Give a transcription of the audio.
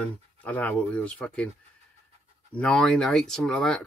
I don't know what it was, fucking 9, 8, something like that.